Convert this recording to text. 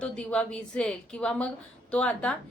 तो दिवा विझेल किंवा मग तो आता.